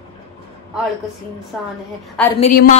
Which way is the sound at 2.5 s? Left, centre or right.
Left.